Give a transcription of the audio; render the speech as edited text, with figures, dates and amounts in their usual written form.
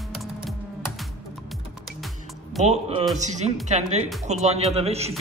Bu sizin kendi kullanıcı adı ve şifre.